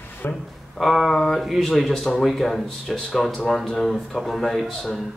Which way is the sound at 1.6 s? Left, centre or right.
Centre.